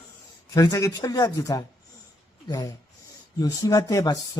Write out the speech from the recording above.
굉장히 편리합니다. 네. 이 시간대에 맞춰서.